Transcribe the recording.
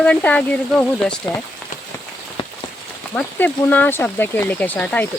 ಗಂಟೆ ಆಗಿರಬಹುದು ಅಷ್ಟೇ. ಮತ್ತೆ ಪುನಃ ಶಬ್ದ ಕೇಳಲಿಕ್ಕೆ ಸ್ಟಾರ್ಟ್ ಆಯಿತು.